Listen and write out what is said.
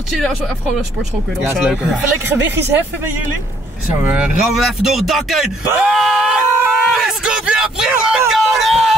Chillen als we even gewoon naar de sportschool kunnen of zo. Ja, is leuker. Even lekker gewichtjes heffen met jullie. Zo, rammen we even door het dak heen. Ah! Scoopje pre-workout!